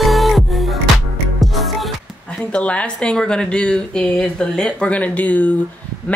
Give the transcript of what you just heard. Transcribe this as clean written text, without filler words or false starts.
I think the last thing we're gonna do is the lip. We're gonna do